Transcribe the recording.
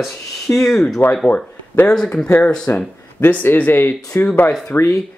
This huge whiteboard. There's a comparison. This is a 2x3.